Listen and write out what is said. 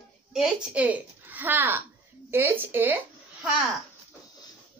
HA Ha, HA Ha.